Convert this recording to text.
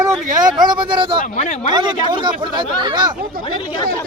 ಕಾನೂನಿಗೆ ನೋಡ ಬಂದಿರೋದು. ಕಾನೂನು ಗೌರವ ಕೊಡ್ತಾ ಇದ್ದಾರೆ.